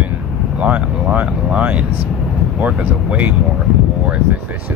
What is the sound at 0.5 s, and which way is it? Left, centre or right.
Speech, right.